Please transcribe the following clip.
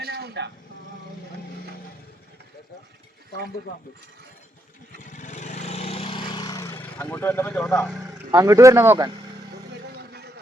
പാമ്പ് പാമ്പ്. അങ്ങോട്ട് വരണ നോക്കാൻ.